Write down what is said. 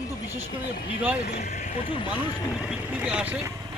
কিন্তু বিশেষ করে ভিড় হয় এবং প্রচুর মানুষ কিন্তু পিকনিকে আসে।